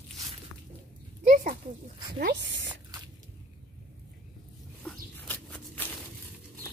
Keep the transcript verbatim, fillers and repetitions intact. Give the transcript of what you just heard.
This apple looks nice.